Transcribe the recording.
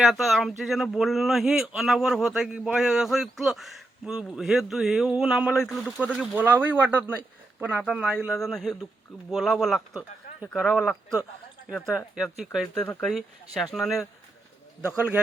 आता आमच्या ज्यांना बोलणंही अनावर होत आहे की बा हे असं इथलं हे होऊन आम्हाला इथलं दुःख होतं की बोलावंही वाटत नाही. पण आता नाईलाजानं हे दुःख बोलावं लागतं, हे करावं लागतं. याची काही ना काही शासनाने दखल घ्यावी.